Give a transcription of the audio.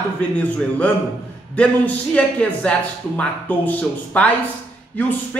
Venezuelano denuncia que exército matou seus pais e os